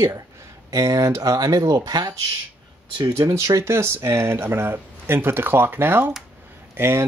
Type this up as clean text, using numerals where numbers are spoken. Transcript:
Here. And I made a little patch to demonstrate this, and I'm gonna input the clock now, and